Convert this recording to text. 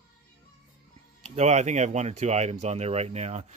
Though I think I have one or two items on there right now.